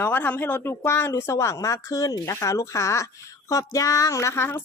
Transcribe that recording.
นาะก็ทำให้รถดูกว้างดูสว่างมากขึ้นนะคะ ลูกค้าขอบยางนะคะทั้ง